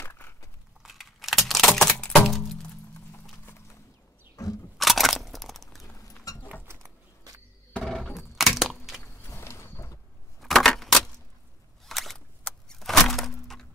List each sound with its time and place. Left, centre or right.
0.0 s a sound: left
0.8 s a sound: centre
1.5 s typing: centre
2.2 s music: centre
4.4 s single-lens reflex camera: left
4.7 s crunch: centre
5.9 s rodents: left
8.2 s crack: centre
9.2 s mechanisms: left
10.4 s keys jangling: centre
11.8 s single-lens reflex camera: centre
12.4 s a sound: centre